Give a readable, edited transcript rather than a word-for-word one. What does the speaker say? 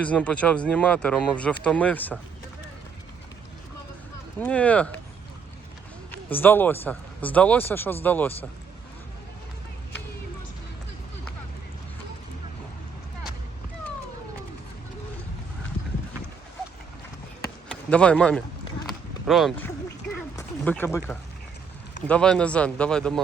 Пізно почав знімати, Рома вже втомився. Ні. Здалося. Здалося, що здалося. Давай, мамі. Ром. Бика, бика. Давай назад, давай до мами.